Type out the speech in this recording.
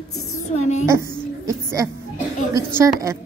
Swimming. F. It's F. Picture F.